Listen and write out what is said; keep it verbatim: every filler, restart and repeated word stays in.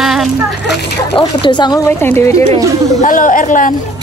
Oh, pedo sangu wedang dewe-dewe. Halo, Erlan.